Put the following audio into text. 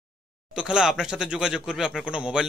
তো খালা, আপনার সাথে যোগাযোগ করবে, আপনার কোনো মোবাইল